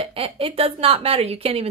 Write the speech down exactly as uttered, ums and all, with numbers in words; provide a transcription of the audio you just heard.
It does not matter. You can't even